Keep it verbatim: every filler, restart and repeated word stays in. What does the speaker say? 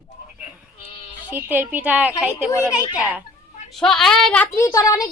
শীতের পিঠা খাইতে বড় মিঠা। রাত্রি তোরা অনেক।